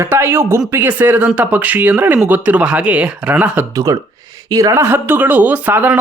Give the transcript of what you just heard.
ಜಟಾಯು ಗುಂಪಿಗೆ ಸೇರಿದಂಥ ಪಕ್ಷಿ ಅಂದರೆ ನಿಮಗೆ ಗೊತ್ತಿರುವ ಹಾಗೆ ರಣಹದ್ದುಗಳು. ಈ ರಣಹದ್ದುಗಳು ಸಾಧಾರಣ.